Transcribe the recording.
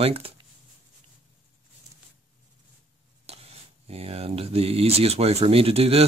Length. And the easiest way for me to do this